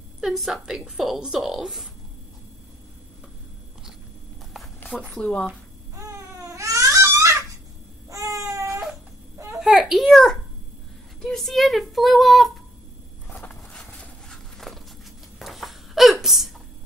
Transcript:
Then something falls off. What flew off? Her ear! Do you see it? It flew off! Oops!